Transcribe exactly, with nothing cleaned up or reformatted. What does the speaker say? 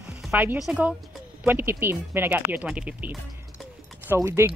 Five years ago, twenty fifteen, when I got here, twenty fifteen. So we dig.